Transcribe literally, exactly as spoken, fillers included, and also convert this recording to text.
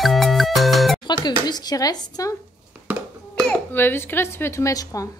Je crois que vu ce qui reste, ouais, vu ce qui reste, tu peux tout mettre, je crois.